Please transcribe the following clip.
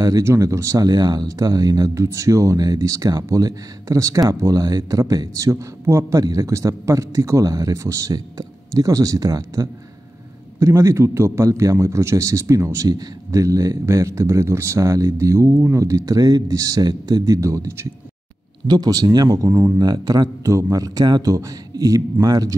Regione dorsale alta, in adduzione di scapole, tra scapola e trapezio può apparire questa particolare fossetta. Di cosa si tratta? Prima di tutto palpiamo i processi spinosi delle vertebre dorsali D1, D3, D7, D12. Dopo segniamo con un tratto marcato i margini.